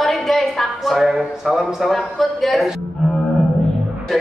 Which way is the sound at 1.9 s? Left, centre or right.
Centre.